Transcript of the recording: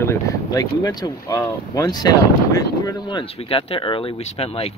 Like, we went to one sale. We were the ones. We got there early. We spent like